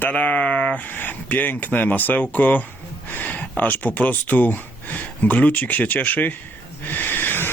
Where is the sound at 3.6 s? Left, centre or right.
Left.